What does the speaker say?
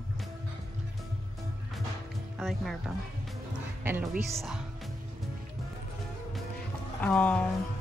I like Mirabel. And Luisa. Oh.